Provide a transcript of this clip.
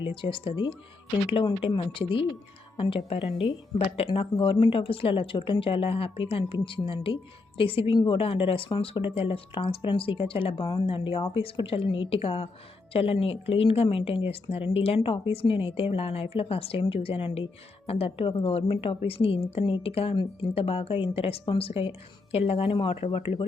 Release చేస్తుంది, ఇంట్లో ఉంటే మంచిది అని చెప్పారండి. బట్ నాకు గవర్నమెంట్ ఆఫీస్లో అలా చూడటం చాలా హ్యాపీగా అనిపించిందండి. రిసీవింగ్ కూడా అండ్ రెస్పాన్స్ కూడా చాలా ట్రాన్స్పరెన్సీగా చాలా బాగుందండి. ఆఫీస్ కూడా చాలా నీట్గా, చాలా క్లీన్గా మెయింటైన్ చేస్తున్నారండి. ఇలాంటి ఆఫీస్ నేనైతే నా లైఫ్లో ఫస్ట్ టైం చూశానండి. దట్ ఒక గవర్నమెంట్ ఆఫీస్ని ఇంత నీట్గా, ఇంత బాగా, ఇంత రెస్పాన్స్గా, వెళ్ళగానే వాటర్ బాటిల్ కూడా.